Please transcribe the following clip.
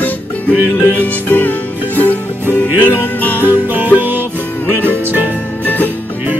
Railings froze. You don't mind off winter time.